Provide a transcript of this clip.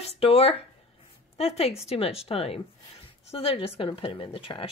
Store. That takes too much time. So they're just going to put them in the trash.